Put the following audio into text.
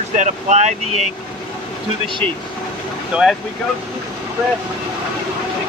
That apply the ink to the sheets. So as we go through the press,